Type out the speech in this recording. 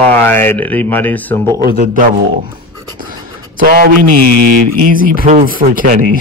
The money symbol or the devil. It's all we need. Easy proof for Kenny.